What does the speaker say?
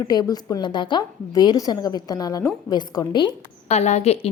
Table స్పూన్ల దాకా వేరుశనగ విత్తనాలను వేసుకోండి. అలాగే.